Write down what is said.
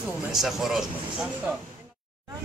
Είναι σαν χορός μας. Αυτό.